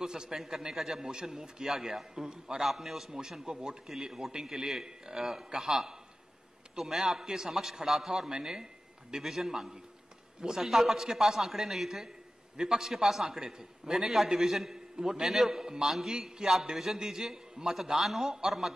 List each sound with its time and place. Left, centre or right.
0.0 s a man's voice: centre
2.6 s a man's voice: centre